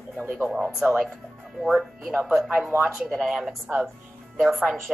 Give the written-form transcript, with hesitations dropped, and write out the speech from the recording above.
in the legal world. So like, we're, you know, but I'm watching the dynamics of their friendship.